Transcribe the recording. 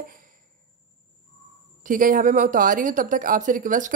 ठीक है, यहाँ पे मैं उतार रही हूँ। तब तक आपसे रिक्वेस्ट।